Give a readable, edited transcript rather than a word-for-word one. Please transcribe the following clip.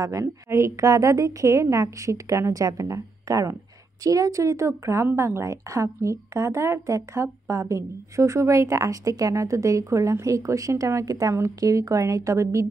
পাবেন। আর এই কাদা দেখে নাক সিটকানো যাবে না, কারণ চিরাচরিত গ্রাম বাংলায় আপনি কাদার দেখা পাবেনই। শ্বশুরবাড়িতে আসতে কেন এত দেরি করলাম, এই কোশ্চেনটা আমাকে তেমন কেউই করে নাই। তবে।